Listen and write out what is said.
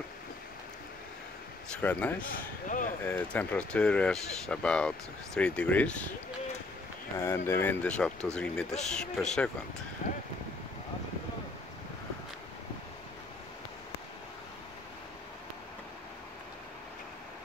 It's quite nice. Temperature is about 3 degrees and the wind is up to 3 meters per second.